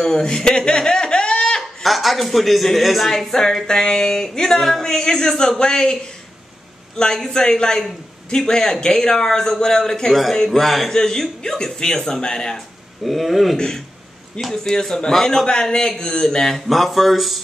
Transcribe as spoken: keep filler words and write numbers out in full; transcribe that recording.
I, I can put this in the essence. You like certain things. You know what I mean? It's just a way, like you say, like people have gaydars or whatever the case Right, may be. right. It's just you, you can feel somebody out. Mm-hmm. You can feel somebody. My- Ain't nobody that good now. My first.